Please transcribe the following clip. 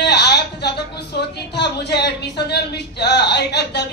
आया तो ज़्यादा कुछ सोच नहीं था, मुझे एडमिशन एक।